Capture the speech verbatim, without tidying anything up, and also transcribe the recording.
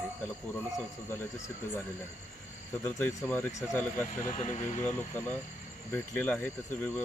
त्याला कोरोना संसर्ग झाल्याचे सिद्ध झालेले आहे. सदरचा इसम हा रिक्षा चालक असल्याने त्याने वेगवेगळ्या लोकांना भेटलेला आहे. त्याचं वेगवेगळ्या.